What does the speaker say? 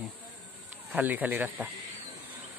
ଖାଲି ଖାଲି ରାସ୍ତା।